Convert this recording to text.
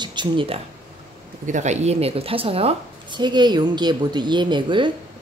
줍니다. 여기다가 EM액을 타서요. 세 개의 용기에 모두 EM액을